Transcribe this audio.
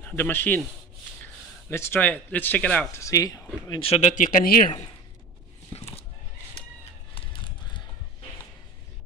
The machine. Let's try it. Let's check it out. See, and so that you can hear.